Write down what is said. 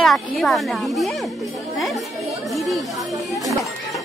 राखी बांधा। दीदी है? दीदी।